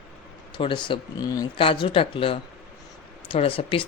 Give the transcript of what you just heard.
थोडंसं काजू टाकलं, थोडासा पिस्ता.